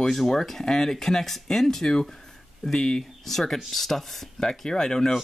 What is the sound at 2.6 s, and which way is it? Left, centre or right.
Speech, centre.